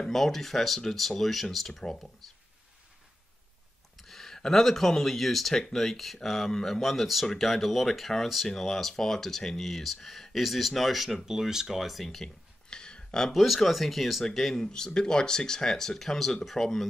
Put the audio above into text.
Multifaceted solutions to problems. Another commonly used technique, and one that's sort of gained a lot of currency in the last 5 to 10 years, is this notion of blue sky thinking. Blue sky thinking is, again, a bit like six hats. It comes at the problem.